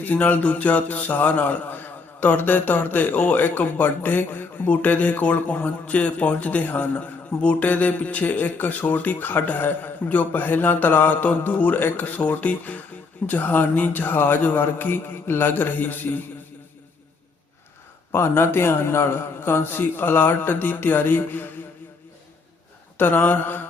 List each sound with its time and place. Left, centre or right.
0.0 s speech: left
18.1 s speech: left
23.0 s speech: left